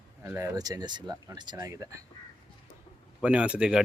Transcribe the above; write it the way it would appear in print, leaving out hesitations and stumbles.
ಎಲ್ಲ ಯಾವುದೂ ಚೇಂಜಸ್ ಇಲ್ಲ ನೋಡಿ, ಚೆನ್ನಾಗಿದೆ. ಬನ್ನಿ ಒಂದ್ಸತಿ ಗಾಡಿ.